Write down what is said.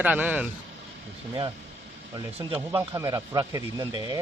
카메라는 보시면 원래 순정 후방 카메라 브라켓 있는데.